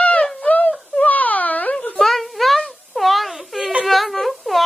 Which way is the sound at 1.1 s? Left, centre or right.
Left.